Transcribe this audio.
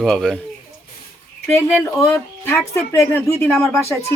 হবে? প্রেগনেন্ট ও থাকছে, প্রেগনেন্ট 2 দিন আমার বাসায় ছিল।